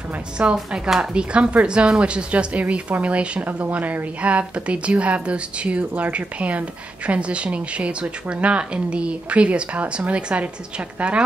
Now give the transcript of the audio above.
For myself, I got the Comfort Zone, which is just a reformulation of the one I already have, but they do have those two larger panned transitioning shades, which were not in the previous palette, so I'm really excited to check that out.